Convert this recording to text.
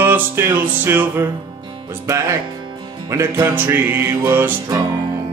Still silver was back when the country was strong.